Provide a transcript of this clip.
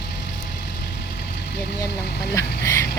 Yan lang pala.